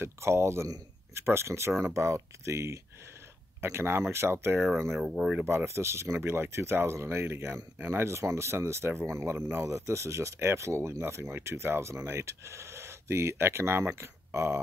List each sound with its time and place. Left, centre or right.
0.0 s speech: right
4.8 s speech: centre
5.4 s speech: right